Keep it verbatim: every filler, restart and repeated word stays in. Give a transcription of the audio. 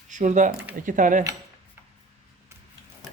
Şurada iki tane.